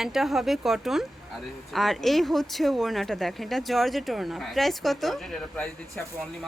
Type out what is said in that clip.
প্যান্টটা হবে কটন। আর এই হচ্ছে ওড়নাটা দেখেন, এটা জর্জেট ওড়না। প্রাইস কত? এটা প্রাইস দিচ্ছি আপু অনলি।